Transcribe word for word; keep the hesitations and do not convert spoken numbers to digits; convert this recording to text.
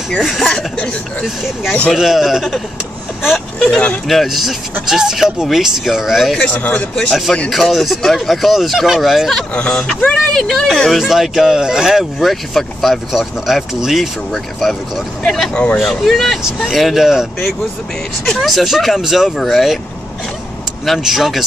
Here. Just kidding, guys. But uh, Yeah. no, just a, just a couple weeks ago, right? Uh-huh. Cushion for the pushing. I fucking call this. I, I call this girl, right? Uh huh. Bert, I didn't know you. It was like uh, I have work at fucking five o'clock. In the, I have to leave for work at five o'clock in the morning. Oh my god. You're not chubby. And uh, Big was the bitch. so she comes over, right? And I'm drunk as.